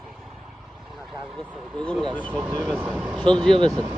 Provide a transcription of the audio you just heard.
সবজিও বেচে।